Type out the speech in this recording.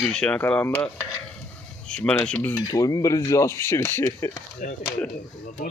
Yurishga qaraganda shu mana shu bizni to'ymi birinchi osh pishirishi.